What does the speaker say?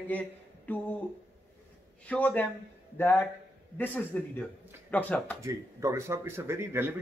To show them that this is the leader. Doctor साहब। जी doctor साहब, it's a very relevant.